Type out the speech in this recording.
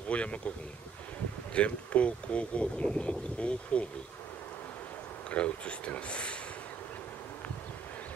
山古墳前方後方墳の後方部から写してます。